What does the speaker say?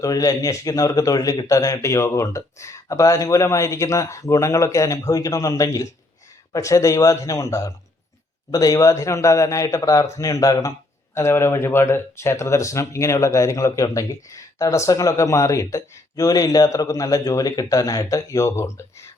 തൊഴിൽ അന്വേഷിക്കുന്നവർക്ക് തൊഴിൽ കിട്ടാനായിട്ട് യോഗമുണ്ട്. അപ്പോൾ അനുകൂലമായിരിക്കുന്ന ഗുണങ്ങളൊക്കെ അനുഭവിക്കണമെന്നുണ്ടെങ്കിൽ പക്ഷേ ദൈവാധീനം ഉണ്ടാകണം. അപ്പോൾ ദൈവാധീനം ഉണ്ടാകാനായിട്ട് പ്രാർത്ഥന ഉണ്ടാകണം. അതേപോലെ വഴിപാട്, ക്ഷേത്ര ദർശനം, ഇങ്ങനെയുള്ള കാര്യങ്ങളൊക്കെ ഉണ്ടെങ്കിൽ തടസ്സങ്ങളൊക്കെ മാറിയിട്ട് ജോലി ഇല്ലാത്തവർക്ക് നല്ല ജോലി കിട്ടാനായിട്ട് യോഗമുണ്ട്.